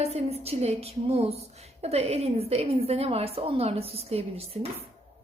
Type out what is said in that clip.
İsterseniz çilek, muz ya da elinizde, evinizde ne varsa onlarla süsleyebilirsiniz.